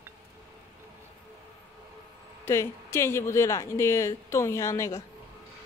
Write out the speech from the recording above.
对，间隙不对了，你得动一下那个。